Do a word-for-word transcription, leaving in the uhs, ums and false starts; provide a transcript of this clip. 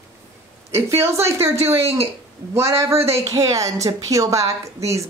It feels like they're doing whatever they can to peel back these